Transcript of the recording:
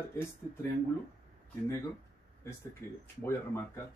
Este triángulo en negro, este que voy a remarcar.